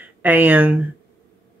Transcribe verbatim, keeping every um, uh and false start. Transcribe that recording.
And